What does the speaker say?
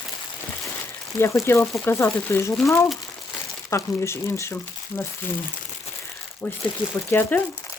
Я хотіла показати той журнал, так, між іншим, насіння. Ось такі пакети.